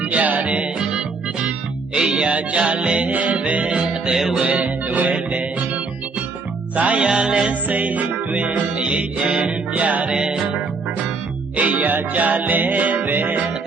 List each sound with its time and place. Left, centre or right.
0.0 s music: right
4.1 s music: centre
4.4 s music: right
7.7 s music: right; by 9.8 s centre
9.8 s music: right
10.2 s music: centre
11.5 s music: right